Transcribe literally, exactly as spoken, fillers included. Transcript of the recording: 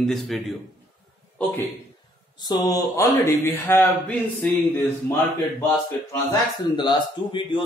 In this video. Okay, so already we have been seeing this market basket transaction in the last two videos.